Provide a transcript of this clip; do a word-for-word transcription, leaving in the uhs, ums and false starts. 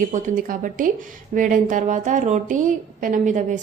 పోతుంది కాబట్టి వేడైన తర్వాత రోటీ పెనం మీద వేసు.